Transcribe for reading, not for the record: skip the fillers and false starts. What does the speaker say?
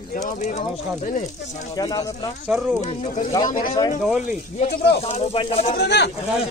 नमस्कार। क्या नाम है अपना? सर्रू। गाँव कौन सा है? दोहली। Mobile number?